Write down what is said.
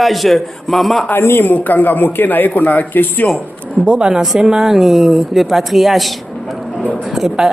Mama Ani Mukanga Moke na eko na question. Bo banasema ni le patriarche.